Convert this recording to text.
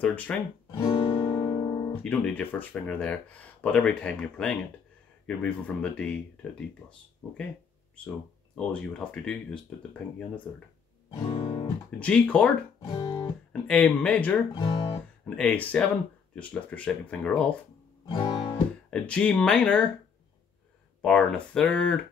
Third string. You don't need your first finger there, but every time you're playing it, you're moving from the D to a D plus. Okay, so all you would have to do is put the pinky on the third. The G chord, an A major, an A7, just lift your second finger off, a G minor, bar and a third.